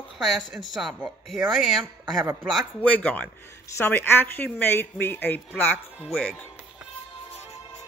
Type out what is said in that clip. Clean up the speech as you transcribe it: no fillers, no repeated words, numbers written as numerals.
Class ensemble. Here I am. I have a black wig on. Somebody actually made me a black wig.